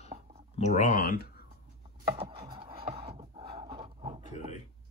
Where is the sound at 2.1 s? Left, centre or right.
Centre.